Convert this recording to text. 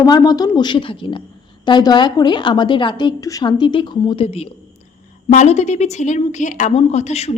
তোমার মতন বসে থাকি না, তাই দয়া করে আমাদের রাতে একটু শান্তিতে ঘুমোতে দিও। মালতী দেবী ছেলের মুখে এমন কথা শুনে।